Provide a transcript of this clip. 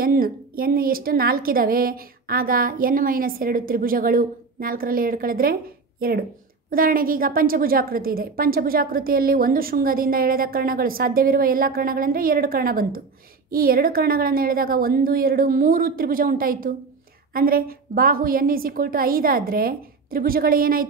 N ಎಷ್ಟು? 4 ಇದ್ದಾವೆ. ಆಗ n - 2 ತ್ರಿಭುಜಗಳು, 4ರಲ್ಲಿ 2 ಕಳೆದ್ರೆ 2. ಉದಾಹರಣೆಗೆ ಈಗ ಪಂಚಭುಜಾಕೃತಿ ಇದೆ. ಪಂಚಭುಜಾಕೃತಿಯಲ್ಲಿ ಒಂದು ಶೃಂಗದಿಂದ ಎಳೆದ ಕರ್ಣಗಳು, ಸಾಧ್ಯವಿರುವ ಎಲ್ಲ ಕರ್ಣಗಳಂದರೆ 2 ಕರ್ಣ ಬಂತು. ಈ 2 ಕರ್ಣಗಳನ್ನು ಎಳೆದಾಗ 1 2 3 ತ್ರಿಭುಜ ಉಂಟಾಯಿತು. ಅಂದರೆ ಬಾಹು n = 5 ಆದರೆ ತ್ರಿಭುಜಗಳು ಏನಾಯಿತು?